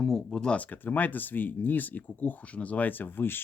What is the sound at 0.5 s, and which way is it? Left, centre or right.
Speech, left.